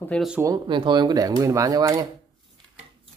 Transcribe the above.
Không thấy nó xuống nên thôi em cứ để nguyên bán cho các bác nhé.